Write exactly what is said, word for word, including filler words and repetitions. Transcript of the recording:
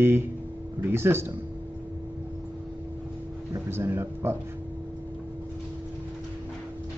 O D E system, represented up above.